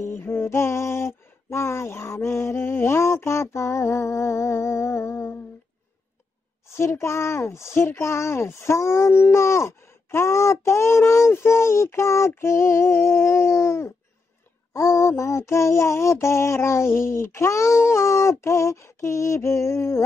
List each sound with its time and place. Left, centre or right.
0.2 s speech: left
6.8 s speech: left